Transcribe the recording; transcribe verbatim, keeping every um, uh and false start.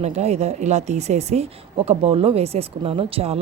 ఇలా తీసేసి ఒక బౌల్లో వేసేసుకున్నాను. చాలా.